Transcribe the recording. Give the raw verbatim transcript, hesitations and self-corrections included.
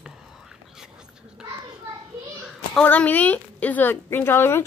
Oh, what I'm eating is a green Jolly Rancher.